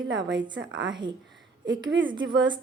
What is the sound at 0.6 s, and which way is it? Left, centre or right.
Speech, right.